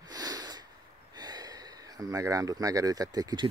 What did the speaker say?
Megrándult, megerőltette egy kicsit.